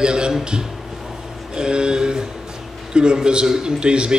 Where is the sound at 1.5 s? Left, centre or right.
Right.